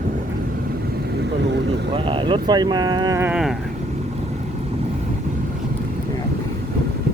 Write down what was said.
ก็รู้อยู่ว่ารถไฟมา นะครับ